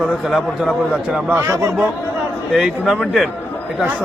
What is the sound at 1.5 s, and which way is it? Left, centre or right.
Speech, right.